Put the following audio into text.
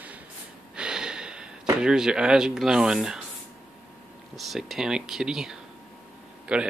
Titters, your eyes are glowing. Little satanic kitty. Go to